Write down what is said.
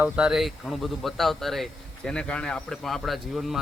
આવતા રહે, ઘણું બધું બતાવતા રહે, જેને કારણે આપણે પણ આપણા જીવનમાં.